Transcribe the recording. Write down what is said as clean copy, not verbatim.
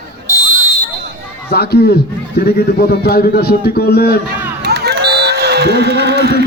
জাকির, তিনি কিন্তু প্রথম টাইব্রেকার শটটি করলেন।